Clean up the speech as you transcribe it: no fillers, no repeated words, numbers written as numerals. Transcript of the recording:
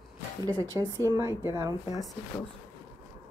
Y les eché encima y quedaron pedacitos.